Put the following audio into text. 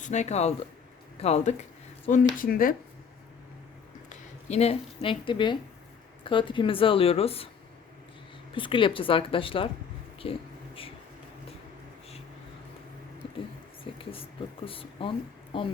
Üstüne kaldık. Bunun içinde yine renkli bir kağıt ipimizi alıyoruz. Püskül yapacağız arkadaşlar. 2, 3, 4, 5, 7, 8, 9, 10, 11.